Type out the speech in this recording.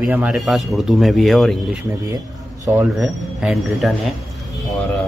भी हमारे पास उर्दू में भी है और इंग्लिश में भी है, सॉल्व है, हैंड रिटन है और।